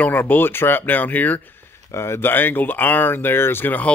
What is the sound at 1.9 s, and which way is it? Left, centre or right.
Speech, left.